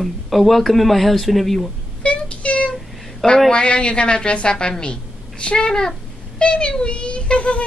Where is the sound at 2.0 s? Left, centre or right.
Left.